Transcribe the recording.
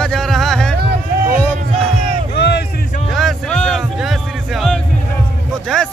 जा रहा है। तो जय श्री श्याम, जय श्री श्याम, जय श्री श्याम। तो जय।